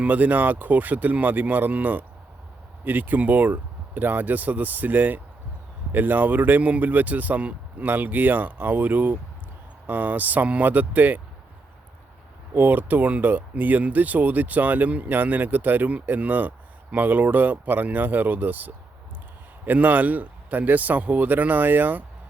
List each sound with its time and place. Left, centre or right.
0.0 s speech: right
12.5 s speech: right